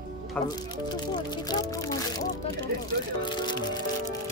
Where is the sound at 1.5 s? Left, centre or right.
Centre.